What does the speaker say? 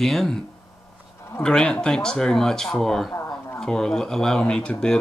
Again, Grant, thanks very much for allowing me to bid.